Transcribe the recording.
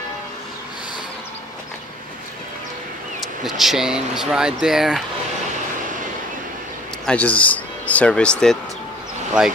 The chain is right there. I just serviced it like